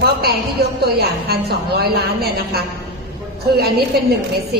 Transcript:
เพราะแปลงที่ยกตัวอย่าง1,200 ล้านเนี่ยนะคะ คืออันนี้เป็น1 ใน